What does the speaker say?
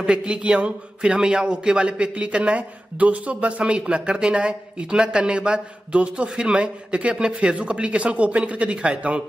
पे क्लिक किया हूँ, फिर हमें यहाँ ओके वाले पे क्लिक करना है। दोस्तों बस हमें इतना कर देना है। इतना करने के बाद दोस्तों फिर मैं देखिए अपने फेसबुक एप्लीकेशन को ओपन करके दिखाता हूँ।